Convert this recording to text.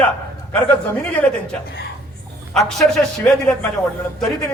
कारण का जमिनी गेल्या त्यांच्या, अक्षरशः शिव्या दिल्यात माझ्या वडिलांना, तरी त्यांनी.